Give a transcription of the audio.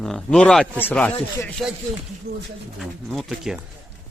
Ну, радьтесь, радьтесь. Ну, таке.